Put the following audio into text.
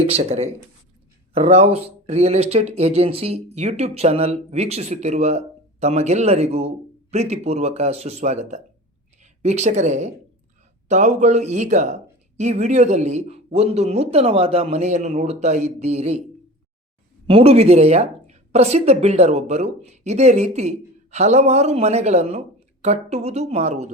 ವೀಕ್ಷಕರೇ, Rao's real estate agency YouTube channel ವೀಕ್ಷಿಸುತ್ತಿರುವ ತಮಗೆಲ್ಲರಿಗೂ ಪ್ರೀತಿಪೂರ್ವಕ ಸುಸ್ವಾಗತ. ವೀಕ್ಷಕರೇ, ತಾವುಗಳು ಈಗ ಈ ವಿಡಿಯೋದಲ್ಲಿ ಒಂದು ನೂತನವಾದ ಮನೆಯನ್ನು ನೋಡುತ್ತಾ ಇದ್ದೀರಿ. ಮೂಡುಬಿದಿರೆಯ ಪ್ರಸಿದ್ಧ ಬಿಲ್ಡರ್ ಒಬ್ಬರು ಇದೇ ರೀತಿ ಹಲವಾರು ಮನೆಗಳನ್ನು ಕಟ್ಟುವುದು, ಮಾರುವುದು.